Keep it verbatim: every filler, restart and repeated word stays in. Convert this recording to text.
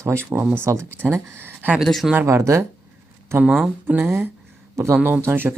Savaş forması aldık bir tane. Ha, bir de şunlar vardı. Tamam. Bu ne? Buradan da on tane joker.